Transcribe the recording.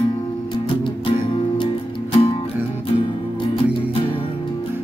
The wind and blew me in.